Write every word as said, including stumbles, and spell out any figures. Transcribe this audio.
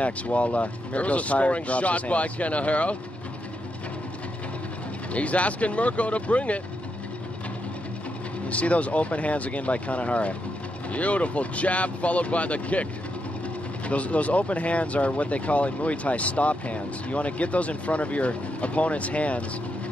Next, while uh, There was a scoring shot by Kanehara. He's asking Mirko to bring it. You see those open hands again by Kanehara. Beautiful jab followed by the kick. Those, those open hands are what they call in Muay Thai stop hands. You want to get those in front of your opponent's hands.